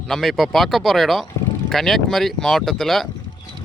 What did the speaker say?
நம்ம இப்போ பார்க்க போகிற இடம் கன்னியாகுமரி மாவட்டத்தில்.